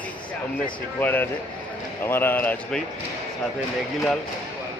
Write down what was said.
અમને શીખવાડ્યા છે. અમારા રાજભાઈ સાથે મેઘીલાલ.